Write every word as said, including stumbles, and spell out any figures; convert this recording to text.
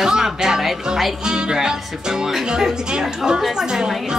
That's not bad. I'd, I'd eat grass if I wanted to. Yeah. Next time I get.